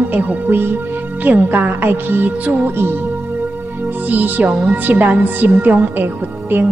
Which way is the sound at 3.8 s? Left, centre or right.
Right.